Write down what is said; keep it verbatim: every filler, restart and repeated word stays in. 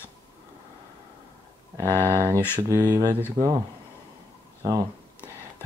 And you should be ready to go. So.